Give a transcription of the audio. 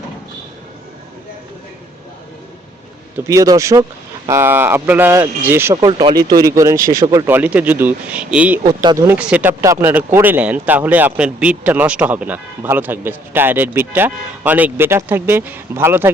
তো প্রিয় দর্শক, আপনারা যে সকল ট্রলি তৈরি করেন সে সকল ট্রলিতে যদি এই অত্যাধুনিক সেট আপনারা করে নেন তাহলে আপনার বিটটা নষ্ট হবে না, ভালো থাকবে, টায়ারের বিটটা অনেক বেটার থাকবে, ভালো থাকবে।